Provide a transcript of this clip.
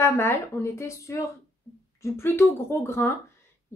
Pas mal, on était sur du plutôt gros grain.